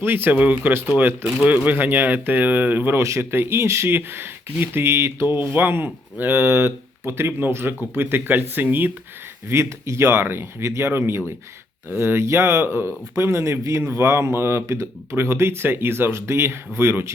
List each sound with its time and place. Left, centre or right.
0.0 s speech: right
9.5 s speech: right